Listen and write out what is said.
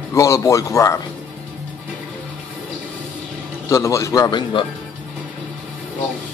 Rollerboy grab. Don't know what he's grabbing, but.